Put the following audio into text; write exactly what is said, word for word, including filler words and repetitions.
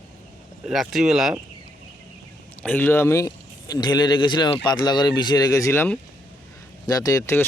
রাত্রিবেলা এগুলো আমি ঢেলে রেখেছিলাম, পাতলা করে বিছিয়ে রেখেছিলাম যাতে এর থেকে।